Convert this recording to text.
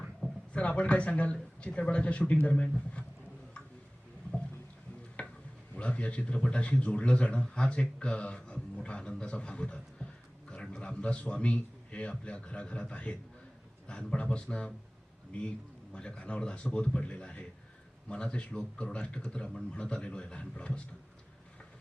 Sir, आपण काय सांगाल चित्रपटाच्या शूटिंग दरम्यान? मुळात या चित्रपटाशी जोडलं जाणं हाच एक मोठा आनंदाचा भाग होता, कारण रामदास स्वामी हे आपल्या घराघरात आहेत. लहानपणापासून मी माझ्या कानावर दासबोध पडलेला आहे. मनाचे श्लोक, करुणाष्टक तर आपण म्हणत आलेलो आहे लहानपणापासून.